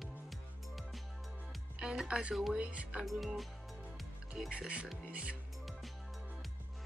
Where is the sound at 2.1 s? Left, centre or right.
Centre.